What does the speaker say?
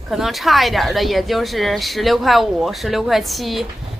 可能差一点的也就是16块5、16块7。